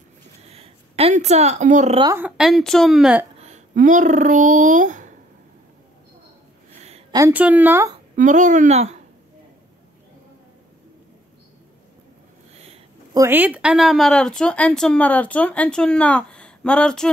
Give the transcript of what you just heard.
أنت مر، أنتم مروا، أنتن مررنا. أعيد: أنا مررت، أنتم مررتم، أنتن مررتن.